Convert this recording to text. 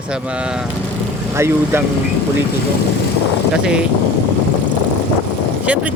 Sa mga ayudang politiko. Kasi, siyempre.